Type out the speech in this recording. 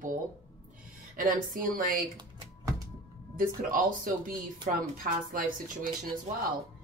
And I'm seeing like this could also be from past life situation as well.